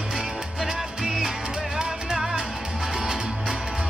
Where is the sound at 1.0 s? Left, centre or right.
Centre.